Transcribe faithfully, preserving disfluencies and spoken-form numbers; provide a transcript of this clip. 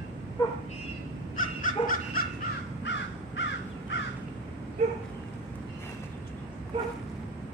(no speech)